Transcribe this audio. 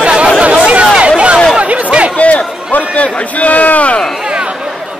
머리 빼, 머리 빼. 나이스.